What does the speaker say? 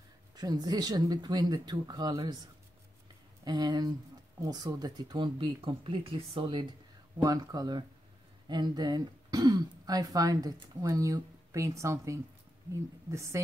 transition between the two colors, and also that it won't be completely solid one color. And then I find that when you paint something in the same